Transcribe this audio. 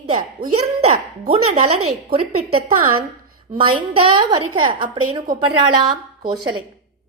இந்த உயர்ந்த குணநலனை குறிப்பிட்டுத்தான் மைந்த வருக அப்படின்னு கூப்பிடுறாளாம் கோசலை.